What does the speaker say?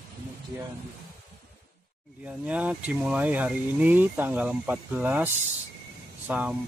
Kemudiannya dimulai hari ini tanggal 14 sampai.